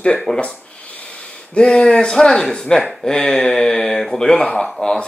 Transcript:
ております。で、さらにですね、この与那覇。